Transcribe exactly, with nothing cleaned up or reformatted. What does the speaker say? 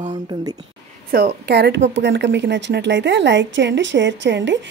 బాగుంటుంది. So carrot పప్పు కనుక మీకు నచ్చినట్లయితే లైక్ చేయండి, షేర్ చేయండి.